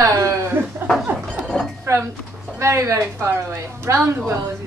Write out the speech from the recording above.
From very, very far away, round the world.